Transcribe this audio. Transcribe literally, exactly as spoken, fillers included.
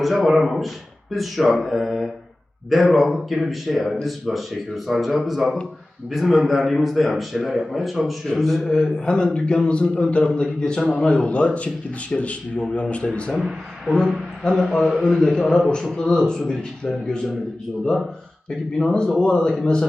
Varamamış. Biz şu an e, devraldık gibi bir şey yani. Biz baş çekiyoruz. Sancağı biz aldık. Bizim önderliğimizde yani bir şeyler yapmaya çalışıyoruz. Şimdi e, hemen dükkanımızın ön tarafındaki geçen ana yolda çift gidiş gelişli yol yanlış değilsem onun hemen önündeki ara boşluklarda da su birikintilerini gözlemledik biz orada. Peki binanızla o aradaki mesafe